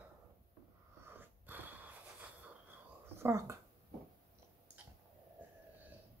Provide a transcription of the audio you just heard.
Fuck.